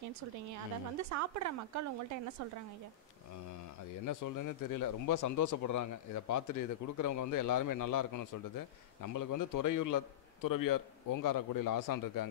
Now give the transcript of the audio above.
சொல்கிறீங்க, அதை வந்து சாப்பிட்ற மக்கள் உங்கள்கிட்ட என்ன சொல்கிறாங்க ஐயா? அது என்ன சொல்கிறதுன்னு தெரியல, ரொம்ப சந்தோஷப்படுறாங்க இதை பார்த்துட்டு. இதை கொடுக்குறவங்க வந்து எல்லாருமே நல்லா இருக்கணும்னு சொல்கிறது. நம்மளுக்கு வந்து துறையூரில் துறவியார் ஓங்காரக்குடிலில் ஆசான் இருக்காங்க.